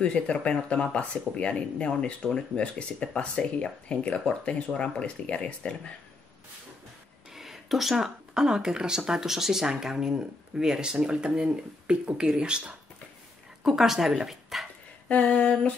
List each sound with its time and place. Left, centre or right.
0.0 s speech: left
7.3 s speech: centre
15.0 s speech: left